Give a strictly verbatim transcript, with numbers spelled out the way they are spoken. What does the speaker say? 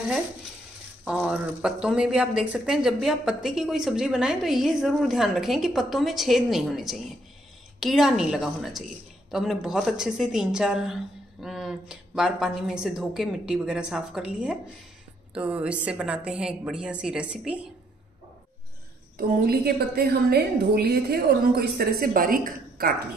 है। और पत्तों में भी आप देख सकते हैं, जब भी आप पत्ते की कोई सब्जी बनाएं तो ये ज़रूर ध्यान रखें कि पत्तों में छेद नहीं होने चाहिए, कीड़ा नहीं लगा होना चाहिए। तो हमने बहुत अच्छे से तीन चार बार पानी में इसे धो के मिट्टी वगैरह साफ़ कर ली है। तो इससे बनाते हैं एक बढ़िया सी रेसिपी। तो मूली के पत्ते हमने धो लिए थे और उनको इस तरह से बारीक काट लिया।